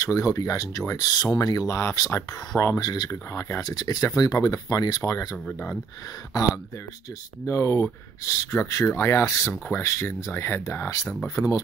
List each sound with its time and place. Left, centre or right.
0.0 s speech: left
2.8 s speech: left
5.5 s speech: centre
6.3 s speech: left
7.4 s speech: left
8.8 s speech: left
11.1 s speech: centre
11.3 s speech: left